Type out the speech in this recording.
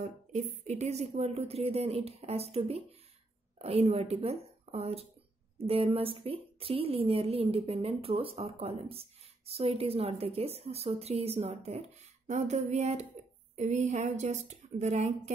If it is equal to 3, then it has to be invertible, or there must be 3 linearly independent rows or columns. So it is not the case, so 3 is not there. Now we have just the rank.